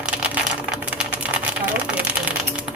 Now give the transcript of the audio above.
கருவேப்பிலை.